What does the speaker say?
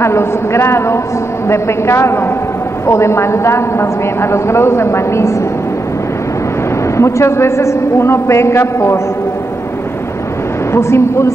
A los grados de pecado o de maldad más bien, a los grados de malicia. Muchas veces uno peca por pues,